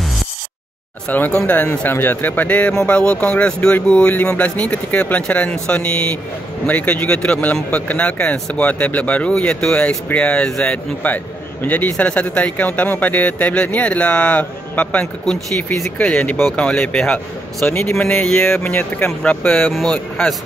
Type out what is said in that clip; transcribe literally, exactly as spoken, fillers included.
Assalamualaikum dan salam sejahtera. Pada Mobile World Congress dua ribu lima belas ni, ketika pelancaran Sony, mereka juga turut memperkenalkan sebuah tablet baru iaitu Xperia Z empat. Menjadi salah satu tarikan utama pada tablet ni adalah papan kekunci fizikal yang dibawakan oleh pihak Sony, di mana ia menyertakan beberapa mode khas.